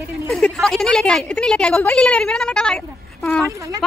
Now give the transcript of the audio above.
इतनी लेके आई, इतनी लेके आई, वही ले मेरा नंबर कब आएगा? हाँ।